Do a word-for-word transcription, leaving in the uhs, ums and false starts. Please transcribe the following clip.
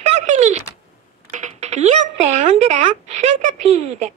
Sesame. You found a centipede.